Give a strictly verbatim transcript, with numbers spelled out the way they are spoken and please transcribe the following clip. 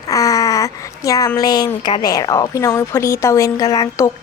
อ่ายามแลงนี่ก็แดดออกพี่น้องเอ้ยพอดีตะเวนกำลังตก